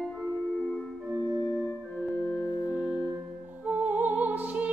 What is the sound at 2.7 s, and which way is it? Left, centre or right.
Music, right.